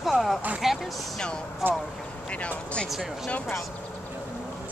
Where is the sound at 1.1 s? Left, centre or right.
Centre.